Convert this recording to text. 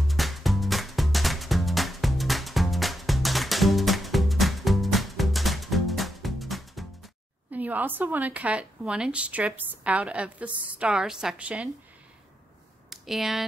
And you also want to cut 1-inch strips out of the star section. And